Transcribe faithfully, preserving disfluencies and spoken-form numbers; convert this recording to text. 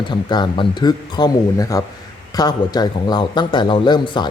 ทำการบันทึกข้อมูลนะครับ ค่าหัวใจของเราตั้งแต่เราเริ่มใส่